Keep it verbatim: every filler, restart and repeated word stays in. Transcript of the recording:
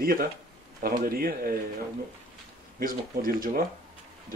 Tá? Lavanderia, é o mesmo modelo de lá.